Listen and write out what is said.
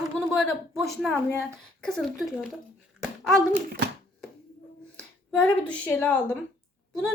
Bunu bu arada boşuna aldım yani, kasada duruyordu. Aldım gitti. Böyle bir duş jeli aldım. Bunu